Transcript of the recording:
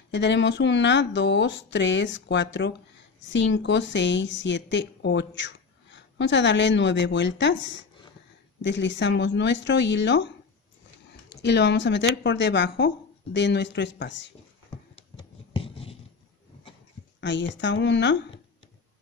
Le daremos 1, 2, 3, 4, 5, 6, 7, 8. Vamos a darle 9 vueltas. Deslizamos nuestro hilo y lo vamos a meter por debajo de nuestro espacio. Ahí está una.